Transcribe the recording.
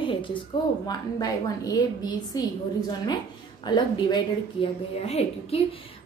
है, जिसको 1 by 1 A B C horizon में अलग डिवाइडेड किया गया है, क्योंकि।